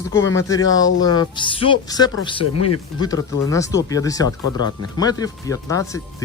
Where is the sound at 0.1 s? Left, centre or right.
Centre.